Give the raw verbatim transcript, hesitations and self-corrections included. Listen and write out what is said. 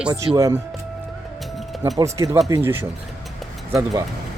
Płaciłem na polskie dwa pięćdziesiąt za dwa.